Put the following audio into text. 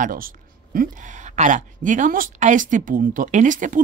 Ahora, llegamos a este punto. En este punto